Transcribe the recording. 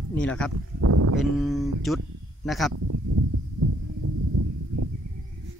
นี่แหละครับ เป็นจุดนะครับ